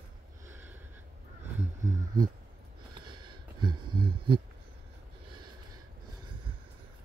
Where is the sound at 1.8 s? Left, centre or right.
Centre.